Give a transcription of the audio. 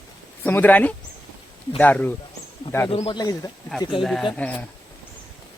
समुद्र आणि दारू दारू. दोन बाटल्या घ्यायच्या. आपला, हा.